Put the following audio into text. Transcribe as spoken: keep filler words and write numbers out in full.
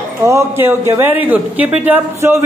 Okay, okay, very good. Keep it up. So.